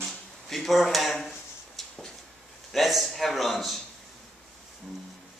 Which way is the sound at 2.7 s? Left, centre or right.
Centre.